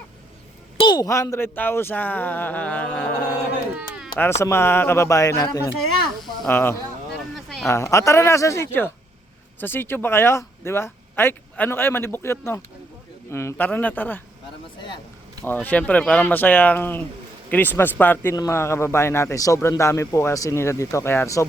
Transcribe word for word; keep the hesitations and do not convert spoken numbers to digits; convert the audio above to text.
two hundred thousand! Para sa mga kababayan natin. Masaya. Oo. Para masaya. Ah, ah, tara na sa sityo. Sa sityo ba kayo? Di ba? Ay, ano kayo, Manibukyot, no? Mm, tara na, tara. Para masaya. Oh, syempre, para masaya ang Christmas party ng mga kababayan natin. Sobrang dami po kasi nila dito. Kaya sobrang